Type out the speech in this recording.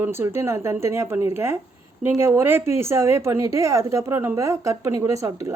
சொல்லிட்டு நான் தனித்தனியாக பண்ணியிருக்கேன். நீங்கள் ஒரே பீஸாகவே பண்ணிவிட்டு அதுக்கப்புறம் நம்ம கட் பண்ணி கூட சாப்பிட்டுக்கலாம்.